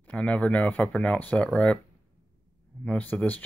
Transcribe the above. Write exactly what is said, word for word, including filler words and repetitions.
I never know if I pronounce that right. Most of this